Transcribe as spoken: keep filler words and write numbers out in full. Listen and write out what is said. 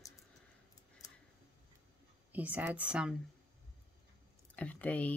Is add some of these.